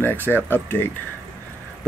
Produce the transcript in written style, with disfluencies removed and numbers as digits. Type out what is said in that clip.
Next update.